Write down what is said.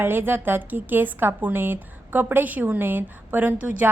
पाळले जातात की केस कापू नयेत, कपडे शिवू नयेत, परंतु ज्या.